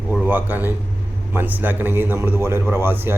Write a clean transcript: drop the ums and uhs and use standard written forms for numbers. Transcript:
ഒഴിവാക്കാൻ മനസ്സിലാക്കണമെങ്കിൽ നമ്മളിതുപോലെ ഒരു പ്രവാസിയായ.